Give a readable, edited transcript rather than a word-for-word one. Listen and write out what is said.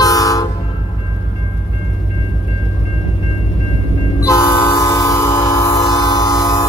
(no speech)